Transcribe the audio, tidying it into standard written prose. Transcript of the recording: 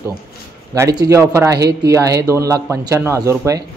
गाडीची जी ऑफर आहे ती आहे 2,95,000 रुपये.